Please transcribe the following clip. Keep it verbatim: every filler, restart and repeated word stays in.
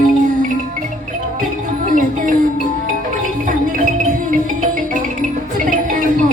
ยา เป็นกังวลเหลือเกินว่าในฝันในค่ำคืนนี้ จะเป็นลางบอก